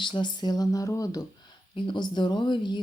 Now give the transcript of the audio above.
Йшла сила народу. Він оздоровив їх.